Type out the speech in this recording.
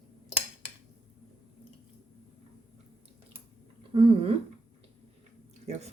Yes.